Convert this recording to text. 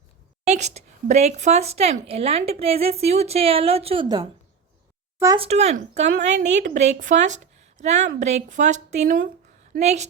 Next, breakfast time ఎలాంటి phrases use చేయాలో చూద్దాం. First one, come and eat breakfast. రా, బ్రేక్ఫాస్ట్ తిను. నెక్స్ట్.